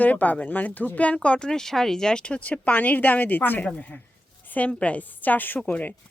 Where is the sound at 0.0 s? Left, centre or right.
Left.